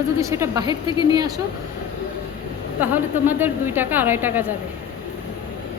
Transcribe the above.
যদি সেটা বাহির থেকে নিয়ে আসো তাহলে তোমাদের 2 টাকা 2.5 টাকা যাবে।